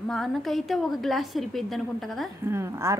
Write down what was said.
మనకైతే ఒక గ్లాస్ సరిపోయిద్ది అనుకుంటా కదా.